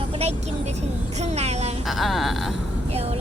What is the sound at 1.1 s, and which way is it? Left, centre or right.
Speech, right.